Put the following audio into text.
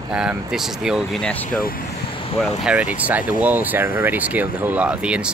This is the old UNESCO World Heritage Site. The walls there have already scaled the whole lot of the inside.